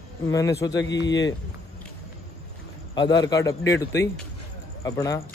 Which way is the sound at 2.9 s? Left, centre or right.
Centre.